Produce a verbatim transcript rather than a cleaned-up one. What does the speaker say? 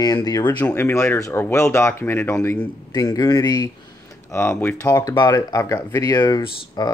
And the original emulators are well documented on the Dingoonity. Um, we've talked about it. I've got videos. Uh,